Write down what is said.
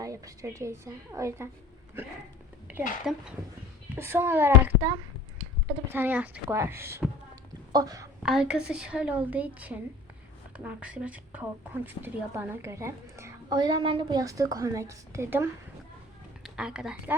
Yapıştırıcıysa. O yüzden öyle yaptım. Son olarak da burada bir tane yastık var. O arkası şöyle olduğu için, bakın arkası biraz korkunç duruyor bana göre. O yüzden ben de bu yastığı koymak istedim. Arkadaşlar.